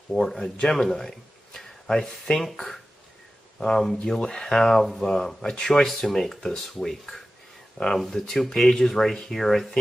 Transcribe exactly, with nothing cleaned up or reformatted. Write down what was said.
or a Gemini. I think um, you'll have uh, a choice to make this week. Um, the two pages right here, I think.